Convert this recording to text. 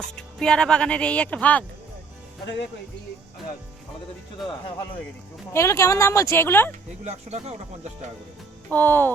পেয়ারা বাগানের এই একটা ভাগ। আচ্ছা, ভালো দেখে দিচ্ছ দাদা? হ্যাঁ, ভালো দেখে দিচ্ছি। এগুলো কেমন দাম বলছে এগুলো? এগুলো 100 টাকা, ওটা 50 টাকা করে। ও।